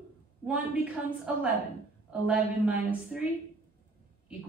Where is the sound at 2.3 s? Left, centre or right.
Centre.